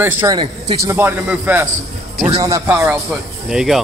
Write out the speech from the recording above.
Based training, teaching the body to move fast, working on that power output. There you go.